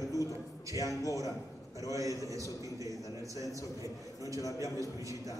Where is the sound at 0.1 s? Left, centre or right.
Left.